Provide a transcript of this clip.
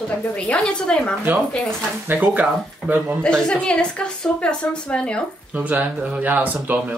Tak dobrý, jo, něco tady mám, Jo? Nekoukej mi sem. Nekoukám. Takže ze mě je dneska sop, já jsem Sven, jo? Dobře, já jsem Tom, jo.